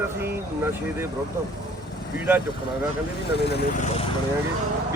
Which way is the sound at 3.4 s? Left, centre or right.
Left.